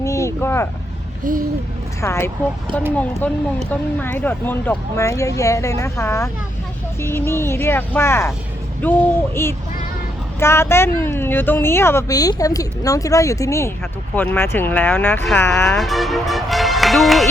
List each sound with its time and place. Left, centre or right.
0.0 s vehicle: centre
1.2 s hoot: right
2.0 s a woman's voice: centre
3.7 s a woman's voice: centre
15.8 s speech: centre